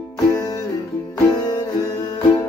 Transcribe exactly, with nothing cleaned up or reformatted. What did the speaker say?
Do, do, do, do.